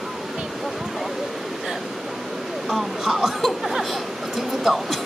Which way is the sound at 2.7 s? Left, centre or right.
Centre.